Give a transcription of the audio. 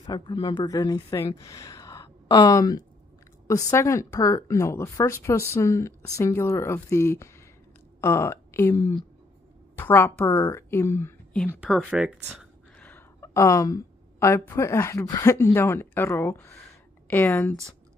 If I remembered anything. The first person singular of the improper, imperfect. I had written down ero, and